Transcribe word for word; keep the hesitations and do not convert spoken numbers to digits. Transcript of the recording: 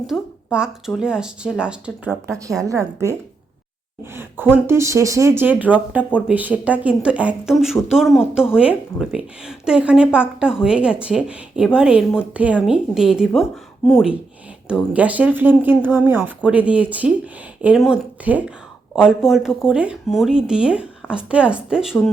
কিন্তু পাক চলে আসছে, লাস্টের ড্রপটা খেয়াল রাখবে। খুন্তির শেষে যে ড্রপটা পড়বে সেটা কিন্তু একদম সুতোর মতো হয়ে পড়বে। তো এখানে পাকটা হয়ে গেছে। এবার এর মধ্যে আমি দিয়ে দিব মুড়ি। তো গ্যাসের ফ্লেম কিন্তু আমি অফ করে দিয়েছি। এর মধ্যে অল্প অল্প করে মুড়ি দিয়ে আস্তে আস্তে সুন্দর।